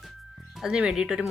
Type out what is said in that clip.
അതിന് വേണ്ടിയിട്ടൊരു